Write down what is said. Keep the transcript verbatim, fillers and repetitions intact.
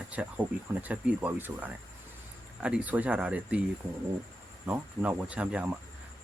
ချက်ဟုတ်ပြီခုနှစ်ချက်ပြည့်သွားပြီဆိုတာနဲ့အဲ့ဒီဆွဲချထားတဲ့သားရေခွံကိုနော်ဒီနောက်ဝချမ်းပြမှာ။